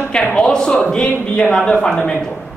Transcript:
Can also again be another fundamental.